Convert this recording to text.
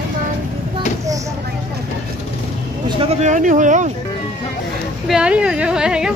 इसका तो ब्याह नहीं होया। ब्याह नहीं होया हैगा।